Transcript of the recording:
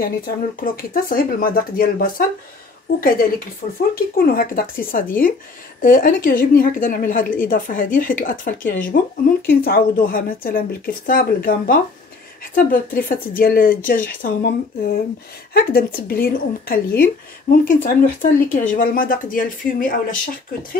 يعني تعملوا الكروكيتاس غير بالمذاق ديال البصل وكذلك الفلفل، كيكونوا هكذا اقتصاديين. أنا كيعجبني هكذا نعمل هذه الإضافة هذه حيت الأطفال كيعجبهم. ممكن تعوضوها مثلا بالكفته، بالكامبا، حتى بالطريفات ديال الدجاج حتى هما هكذا متبلين ومقليين. ممكن تعملوا حتى اللي كيعجبها المذاق ديال ال fumé اولا ال charcuterie.